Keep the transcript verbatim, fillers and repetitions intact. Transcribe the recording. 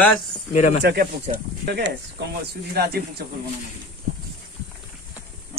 मेरोमा। पुग्छ क्या, पुग्छ क्या, कमल सुधिला चाहिँ पुग्छ फुल बनाउन।